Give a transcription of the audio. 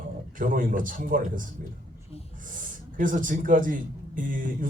변호인으로 참관을 했습니다. 그래서 지금까지 이